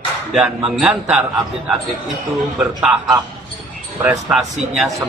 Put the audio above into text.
Dan mengantar atlet-atlet itu bertahap prestasinya.